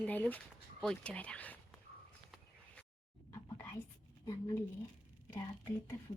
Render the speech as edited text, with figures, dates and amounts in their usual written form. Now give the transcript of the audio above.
എന്തായാലും പോയിട്ട് വരാം. അപ്പോൾ ഗൈസ്, ഞങ്ങളില്ലേ രാത്രിയത്തെ ഫുഡ്.